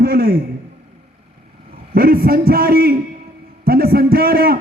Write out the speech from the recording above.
പോലെ ഒരു സഞ്ചാരി തന്റെ സഞ്ചാര